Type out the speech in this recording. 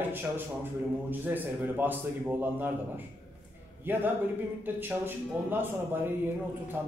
Hiç çalışmamış böyle mucize eseri böyle bastığı gibi olanlar da var. Ya da böyle bir müddet çalışıp ondan sonra bareyi yerine oturtan.